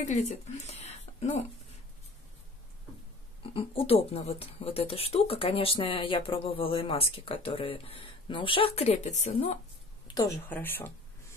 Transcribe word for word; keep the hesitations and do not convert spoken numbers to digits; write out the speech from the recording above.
Выглядит. Ну, удобно вот, вот эта штука. Конечно, я пробовала и маски, которые на ушах крепятся, но тоже хорошо.